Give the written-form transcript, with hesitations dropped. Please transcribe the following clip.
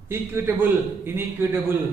Equitable, inequitable.